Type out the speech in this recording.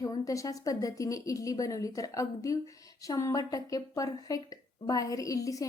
ठेवून तशाच पद्धतीने इडली बनवली तर अगदी 100% परफेक्ट बाहेर इडली.